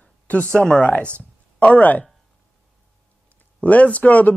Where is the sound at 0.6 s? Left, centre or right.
Centre.